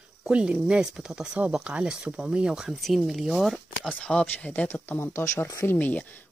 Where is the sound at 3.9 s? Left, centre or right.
Centre; by 5.7 s left.